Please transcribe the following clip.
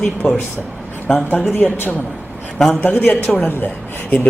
Person. நான் தகுதியற்றவன், நான் தகுதியற்றவள் அல்ல என்று.